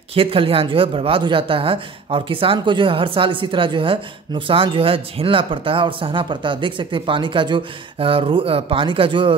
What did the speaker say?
खेत खलिहान जो है बर्बाद हो जाता है और किसान को जो है हर साल इसी तरह जो है नुकसान जो है झेलना पड़ता है और सहना पड़ता है। देख सकते हैं पानी का जो।